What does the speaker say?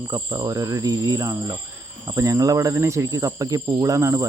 കപ്പ ഓരോരോ രീതിയിലാണല്ലോ. അപ്പോൾ ഞങ്ങളവിടെ ഇതിന് ശരിക്കും കപ്പയ്ക്ക് പൂള എന്നാണ്.